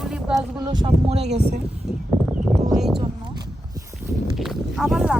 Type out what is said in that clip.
Tulip গাছগুলো সব মরে গেছে, তো এই জন্য আবার।